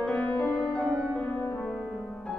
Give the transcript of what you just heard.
(no speech)